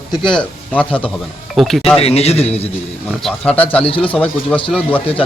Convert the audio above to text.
থেকে 5 হাত হবে না। ওকে। নিজেদেরই মানে পাখাটা চালিয়েছিল সবাই, কচু বাস ছিল দুয়ার থেকে।